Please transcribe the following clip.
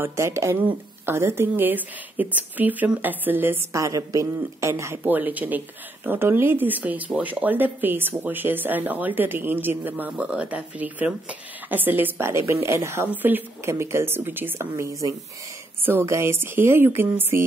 That. And other thing is, it's free from SLS, paraben and hypoallergenic. Not only this face wash, all the face washes and all the range in the Mamaearth are free from SLS, paraben and harmful chemicals, which is amazing. So guys, here you can see.